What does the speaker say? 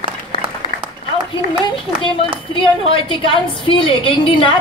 Auch in München demonstrieren heute ganz viele gegen die